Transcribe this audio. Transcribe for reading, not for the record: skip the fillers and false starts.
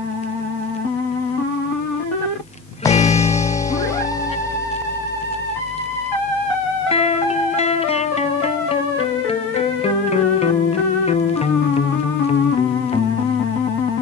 (no speech)